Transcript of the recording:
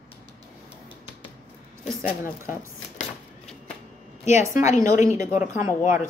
The Seven of Cups. Yeah, somebody know they need to go to calmer water.